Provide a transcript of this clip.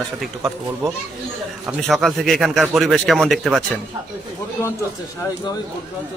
সাথে একটু কথা বলবো। আপনি সকাল থেকে এখানকার পরিবেশ কেমন দেখতে পাচ্ছেন? ভোট গ্রহণ চলছে, স্বাভাবিকভাবেই ভোট গ্রহণ।